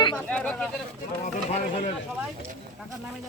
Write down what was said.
মাছের।